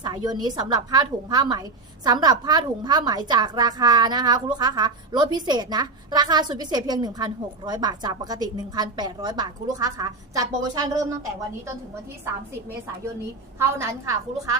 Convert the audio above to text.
ษายนนี้สำหรับผ้าถุงผ้าไหมสำหรับผ้าถุงผ้าไหมจากราคานะคะ คุณลูกค้าคะลดพิเศษนะ ราคาสุดพิเศษเพียง 1,600 บาทจากปกติ 1,800 บาท คุณลูกค้าคะจัดโปรโมชั่นเริ่มตั้งแต่วันนี้จนถึงวันที่ 30 เมษายนนี้เท่านั้นค่ะ คุณลูกค้า